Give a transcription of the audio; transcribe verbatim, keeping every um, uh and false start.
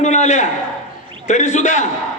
आल्या तरी सुद्धा.